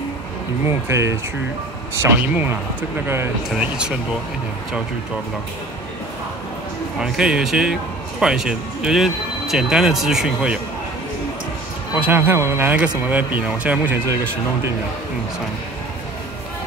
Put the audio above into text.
萤幕可以去小萤幕啦，这个大概可能1寸多，哎呀，焦距抓不到。啊，你可以有一些快一些，有些简单的资讯会有。我想想看，我拿一个什么来比呢？我现在目前只有一个行动电源，算了。